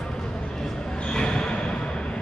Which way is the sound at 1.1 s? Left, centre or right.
Left.